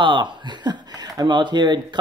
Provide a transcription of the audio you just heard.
I'm out here in